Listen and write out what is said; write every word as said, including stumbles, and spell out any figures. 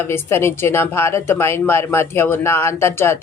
విస్తరించిన భారత్ మయన్మార్ మధ్య ఉన్న అంతర్జాతీయ.